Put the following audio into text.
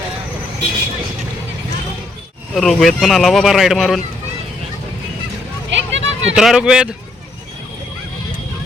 ऋग्वेद पण आला बाबा राईड मारून. उतरा ऋग्वेद.